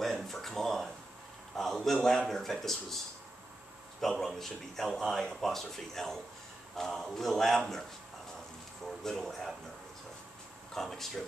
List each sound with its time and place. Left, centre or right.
0.0 s a sound: centre
1.5 s speech: centre
4.0 s speech: centre
8.8 s speech: centre
10.7 s speech: centre